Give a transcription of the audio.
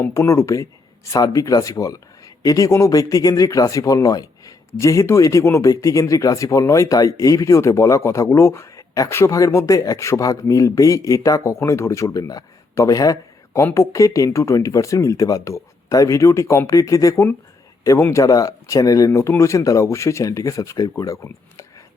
সম্পূর্ণরূপে সার্বিক রাশিফল। এটি কোনো ব্যক্তিকেন্দ্রিক রাশিফল নয়। যেহেতু এটি কোনো ব্যক্তিকেন্দ্রিক রাশিফল নয়, তাই এই ভিডিওতে বলা কথাগুলো 100 ভাগের মধ্যে 100 ভাগ মিলবেই এটা কখনোই ধরে চলবেন না। তবে হ্যাঁ, কমপক্ষে 10 to 20% মিলতে বাধ্য। তাই ভিডিওটি কমপ্লিটলি দেখুন এবং যারা চ্যানেলে নতুন রয়েছেন তারা অবশ্যই চ্যানেলটিকে সাবস্ক্রাইব করে রাখুন।